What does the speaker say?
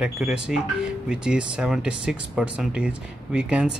Accuracy, which is 76%. We can